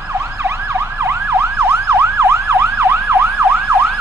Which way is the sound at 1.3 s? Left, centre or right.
Right.